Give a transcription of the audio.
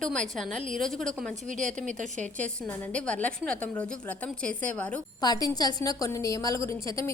To my channel. ఈ రోజు కూడా ఒక మంచి వీడియో అయితే మీతో షేర్ చేస్తున్నానండి. వరలక్ష్మి వ్రతం రోజు వ్రతం చేసేవారు పాటించాల్సిన కొన్ని నియమాల గురించి అయితే మీకు.